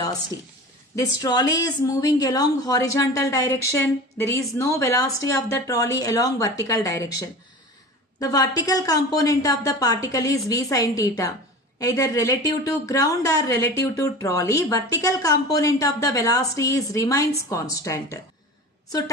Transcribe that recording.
Velocity. This trolley is moving along horizontal direction. There is no velocity of the trolley along vertical direction. The vertical component of the particle is v sin theta. Either relative to ground or relative to trolley, vertical component of the velocity is remains constant. So